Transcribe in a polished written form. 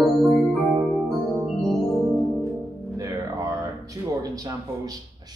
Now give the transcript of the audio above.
There are two organ samples, a